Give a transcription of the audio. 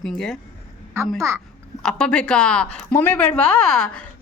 ನಿಂಗೆ? ಅಪ್ಪ. ಅಪ್ಪ ಬೇಕಾ? ಮಮ್ಮಿ ಬೇಡವಾ?